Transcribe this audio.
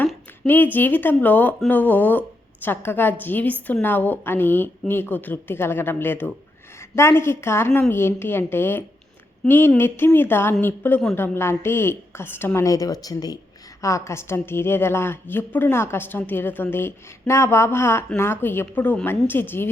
నీ జీవితంలో నువ్వు చక్కగా జీవిస్తున్నావు అని నీకు తృప్తి కలగడం లేదు. దానికి కారణం ఏంటి అంటే నీ నెత్తి మీద నిప్పుల గుండం లాంటి కష్టం అనేది వచ్చింది. ఆ కష్టం తీరేదెలా? ఎప్పుడు నా కష్టం తీరుతుంది? నా బాబా నాకు ఎప్పుడు మంచి జీవితం.